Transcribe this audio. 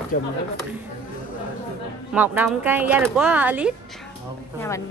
1 đồng cây ra được của Alice. Nhà mình.